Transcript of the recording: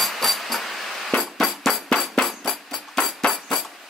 (no speech)